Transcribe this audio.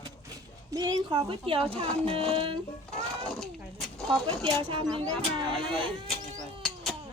บิงขอก๋วยเตี๋ยวชามหนึ่ง ขอก๋วยเตี๋ยวชามหนึ่งได้ไหม